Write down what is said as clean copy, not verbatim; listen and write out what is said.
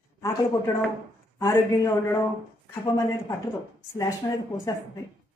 ఆకలి పుట్టడం, ఆరోగ్యంగా ఉండడం, కఫం అనేది పట్టదు, శ్లేష్మం అనేది పోసేస్తుంది.